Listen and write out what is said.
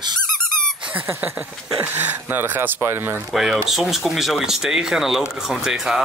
Nou, daar gaat Spider-Man. Soms kom je zoiets tegen en dan loop je er gewoon tegenaan.